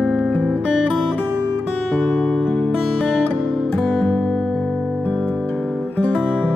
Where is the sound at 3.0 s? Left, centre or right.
Left.